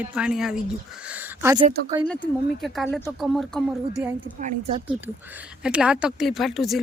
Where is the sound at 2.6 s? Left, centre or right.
Centre.